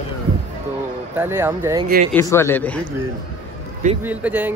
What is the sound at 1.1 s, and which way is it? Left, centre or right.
Speech, centre.